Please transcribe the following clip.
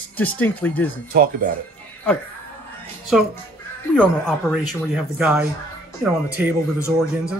Distinctly Disney. Talk about it. Okay. So we all know Operation, where you have the guy, you know, on the table with his organs, and